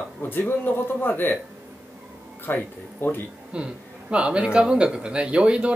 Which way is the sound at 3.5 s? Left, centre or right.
Centre.